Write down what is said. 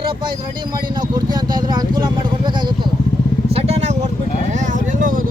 ಇದು ರೆಡಿ ಮಾಡಿ ನಾವು ಕೊಡ್ತೀವಿ ಅಂತ ಇದ್ರೆ ಅನುಕೂಲ ಮಾಡ್ಕೊಡ್ಬೇಕಾಗುತ್ತಲ್ಲ. ಸಡನ್ ಆಗಿ ಹೊಡೆದ್ಬಿಟ್ರೆ ಅವ್ರೆಲ್ಲ ಹೋಗೋದು.